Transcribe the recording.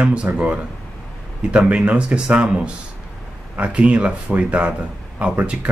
Agora. E também não esqueçamos a quem ela foi dada ao praticar.